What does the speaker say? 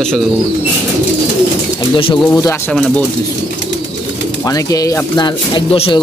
দশকের কবুতর, এক দশক কবুতর আসা মানে বহুত কিছু। অনেকেই আপনার এক দশকের।